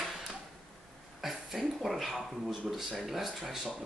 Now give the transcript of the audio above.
I think what had happened was we decided, let's try something.